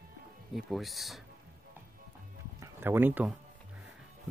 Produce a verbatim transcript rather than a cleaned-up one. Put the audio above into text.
Y pues está bonito.